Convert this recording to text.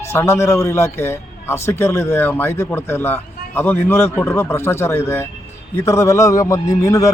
ಸಣ್ಣ ನೀರಾವರಿ ಇಲಾಖೆ ಅರಸೀಕೆರೆಲಿದೆ, ಅವ್ರು ಮಾಹಿತಿ ಕೊಡ್ತಾ ಇಲ್ಲ. ಅದೊಂದು 250 ಕೋಟಿ ರೂಪಾಯಿ ಭ್ರಷ್ಟಾಚಾರ ಇದೆ. ಈ ಥರದವೆಲ್ಲ ಮತ್ತು ನಿಮ್ಮ ಮೀನುಗಾರಿಕೆ.